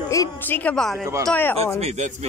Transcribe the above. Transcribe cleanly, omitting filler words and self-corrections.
I Čika Bane, to je on. That's me, that's me.